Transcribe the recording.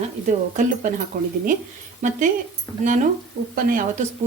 ಇದು ಕಲ್ಲುಪ್ಪನ್ನು ಹಾಕ್ಕೊಂಡಿದ್ದೀನಿ. ಮತ್ತು ನಾನು ಉಪ್ಪನ್ನು ಯಾವತ್ತೂ ಸ್ಪೂನ್.